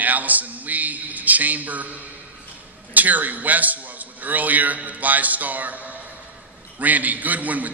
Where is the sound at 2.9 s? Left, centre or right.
Right.